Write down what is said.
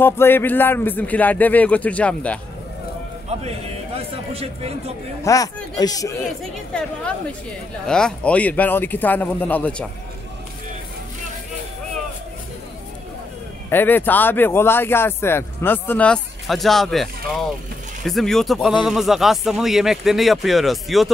Toplayabilirler mi bizimkiler? Deveye götüreceğim de. Abi ben sana poşet vereyim, toplayayım. He. Yese yeter, alma şey. He? Hayır, ben 12 tane bundan alacağım. Evet abi, kolay gelsin. Nasılsınız Hacı abi? Sağ ol. Bizim YouTube kanalımızda Kastamonu yemeklerini yapıyoruz. YouTube.